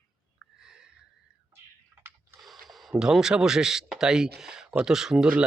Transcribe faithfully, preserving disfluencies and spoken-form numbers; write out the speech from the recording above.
ধ্বংসাবশেষ, তাই কত সুন্দর।